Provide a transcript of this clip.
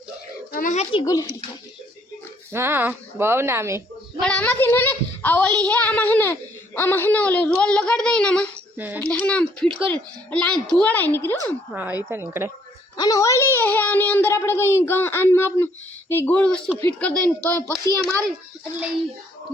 આમાં સાચી ગુલફી થાય. હા, બહુ નામી. પણ આમાંથી હે ને આ ઓલી હે, આમાં હે ને ઓલી રોલ લગાડી દઈ ને આમાં, એટલે હે ને આમ ફિટ કરી એટલે આ ધુવાડાય નીકળ્યો આમ. હા, એ તો નીકળે. અને ઓલી હે, આની અંદર આપણે કઈ આનમાં આપણે કઈ ગોળ વસ્તુ ફિટ કરી દઈએ ને તો પછી આમ મારી એટલે ઈ.